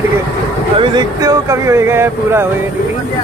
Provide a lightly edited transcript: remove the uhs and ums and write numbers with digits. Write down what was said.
अभी देखते हो कभी होएगा यार, पूरा होएगा नहीं।